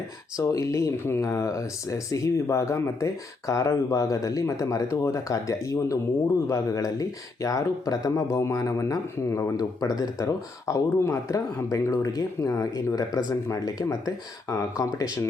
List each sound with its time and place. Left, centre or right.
0.3 s speech: left
1.0 s speech: left
8.4 s speech: left
9.6 s speech: left
10.8 s speech: left
11.9 s speech: left
14.5 s speech: left